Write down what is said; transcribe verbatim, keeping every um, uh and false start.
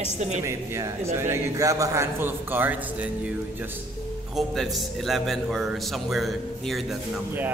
Estimate. Estimate, yeah. So like you grab a handful of cards, then you just hope that it's eleven or somewhere near that number. Yeah.